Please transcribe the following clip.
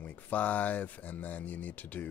Week 5, and then you need to do